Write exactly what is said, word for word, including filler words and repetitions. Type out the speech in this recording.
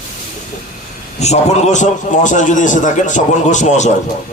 স্বপন ঘোষ মহাশয় যদি এসে থাকেন, স্বপন ঘোষ মহাশয়।